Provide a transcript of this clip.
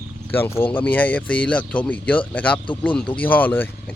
เครื่องโครงก็มีให้ FC เลือกชมอีกเยอะนะครับ ทุกรุ่นทุกยี่ห้อเลย